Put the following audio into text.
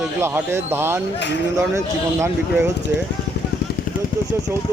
এগুলো হাটে ধান, বিভিন্ন ধরনের চিকন ধান বিক্রয় হচ্ছে। 1470।